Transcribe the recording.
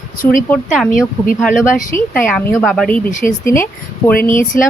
চুড়ি পরতে আমিও খুবই ভালোবাসি, তাই আমিও বাবার এই বিশেষ দিনে পরে নিয়েছিলাম।